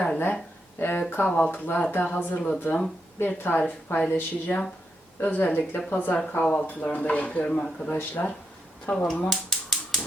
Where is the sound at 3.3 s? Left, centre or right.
Left.